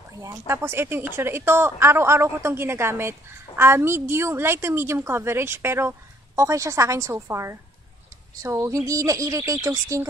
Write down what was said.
Ayan. Tapos, ito yung itsura. Ito, araw-araw ko itong ginagamit. Medium, light to medium coverage, pero okay siya sa akin so far. So, hindi na-irritate yung skin ko.